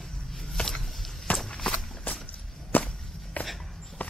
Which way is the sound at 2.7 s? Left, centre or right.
Left.